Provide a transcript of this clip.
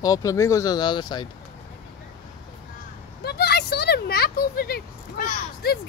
Oh, flamingos on the other side. Papa, I saw the map over there. This.